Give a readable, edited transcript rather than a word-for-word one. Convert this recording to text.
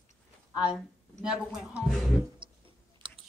I never went home.